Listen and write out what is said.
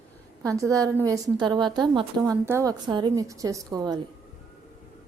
పంచదారను వేసిన తర్వాత మొత్తం అంతా ఒకసారి మిక్స్ చేసుకోవాలి.